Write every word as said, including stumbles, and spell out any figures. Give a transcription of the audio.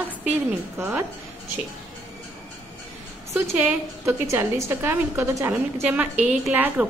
સ્થિર મિલકત છે. શું છે? તો કે ચાલીસ ટકા મિલકતો ચાલુ મિલકત, જેમાં એક લાખ.